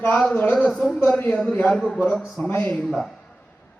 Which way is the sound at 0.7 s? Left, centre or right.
Centre.